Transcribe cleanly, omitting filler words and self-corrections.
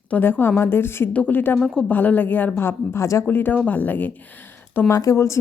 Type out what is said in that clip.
তো দেখো আমাদের সিদ্ধ কলিটা আমার খুব ভালো লাগে, আর ভাজা কলিটাও ভালো লাগে। তো মাকে বলছি,